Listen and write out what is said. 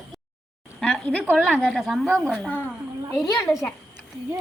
ഇത് കൊള്ളാം കേട്ടോ, സംഭവം കൊള്ളാം. എരിയുണ്ട് പക്ഷെ.